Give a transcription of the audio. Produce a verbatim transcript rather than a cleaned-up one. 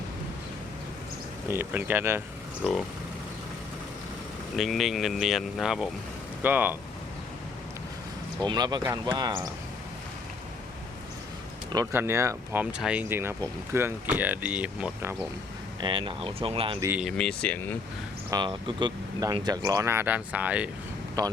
นี่เป็นแก๊สนะดู นิ่งๆ เนียนๆ นะครับผม ก็ ผมรับประกันว่า รถคันนี้พร้อมใช้จริงๆนะผม เครื่องเกียร์ดีหมดนะครับผม แอร์หนาวช่วงล่างดี มีเสียงเอ่อกึกๆ ดังจากล้อหน้าด้านซ้ายตอน